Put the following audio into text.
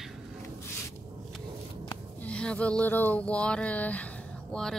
I have a little water.